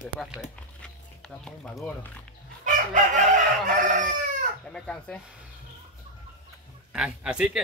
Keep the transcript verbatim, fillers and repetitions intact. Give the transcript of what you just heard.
Después, está muy maduro. Yo creo que me voy a bajar, ya me, ya me cansé. Ay, así que.